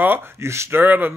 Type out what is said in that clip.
You stir it.